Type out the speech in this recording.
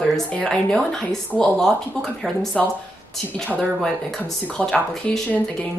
And I know in high school, a lot of people compare themselves to each other when it comes to college applications and getting